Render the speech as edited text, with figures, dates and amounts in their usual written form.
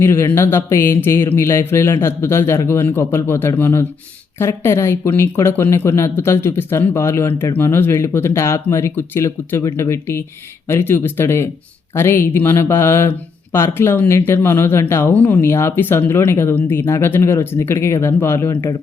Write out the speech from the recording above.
మీరు వినడం తప్ప ఏం చేయరు, మీ లైఫ్లో ఇలాంటి అద్భుతాలు జరగవు అని గొప్పలు పోతాడు మనోజ్. కరెక్టేరా, ఇప్పుడు నీకు కూడా కొన్ని కొన్ని అద్భుతాలు చూపిస్తాను బాలు అంటాడు. మనోజ్ వెళ్ళిపోతుంటే ఆపి మరీ కుర్చీలో కూర్చోబెట్టబెట్టి మరీ చూపిస్తాడు. అరే ఇది మన పార్క్లో ఉంది ఏంటని మనోజ్ అంటే, అవును నీ ఆఫీస్ అందులోనే కదా ఉంది, నాగార్జున గారు వచ్చింది ఇక్కడికే కదా అని బాలు అంటాడు.